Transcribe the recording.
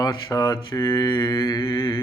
সাচে।